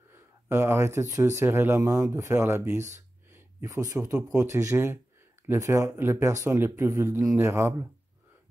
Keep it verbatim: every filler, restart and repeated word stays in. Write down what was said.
Euh, arrêter de se serrer la main, de faire la bise. Il faut surtout protéger les, les personnes les plus vulnérables.